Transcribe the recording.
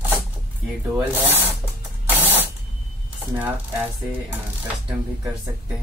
ये डोअल है, इसमें आप ऐसे कस्टम भी कर सकते हैं।